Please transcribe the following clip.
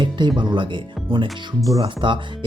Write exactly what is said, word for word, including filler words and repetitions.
একটাই ভালো লাগে, অনেক সুন্দর রাস্তা।